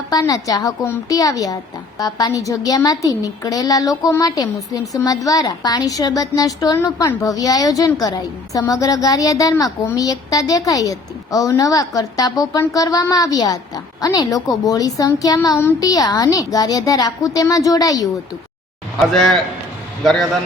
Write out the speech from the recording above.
બાપાના ચાહકો ઉમટી આવ્યા હતા. બાપાની જગ્યામાંથી નીકળેલા લોકો માટે મુસ્લિમ સમાજ દ્વારા પાણી શરબતના સ્ટોલનું પણ ભવ્ય આયોજન કરાયું. સમગ્ર ગારિયાધારમાં કોમી એકતા દેખાઈ હતી. અવનવા કરતાપો પણ કરવામાં આવ્યા હતા અને લોકો બહોળી સંખ્યામાં ઉમટ્યા અને ગારિયાધાર આખું તેમાં જોડાયું હતું. આજે ગારિયાધાર.